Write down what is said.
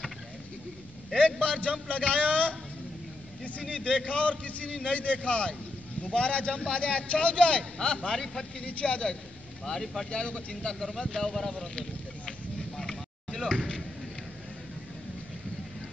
एक बार जंप लगाया, किसी ने देखा और किसी ने नहीं देखा है, दोबारा जंप आ जाए, अच्छा हो जाए। हाँ। बारी फट के नीचे आ जाए तो। बारी फट जाए तो कोई चिंता करो मत, दाव बराबर होते। चलो।